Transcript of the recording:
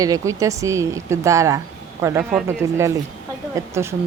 কইতাছি একটু দাঁড়া, কয়টা ফটো তুললা লই, এত সুন্দর।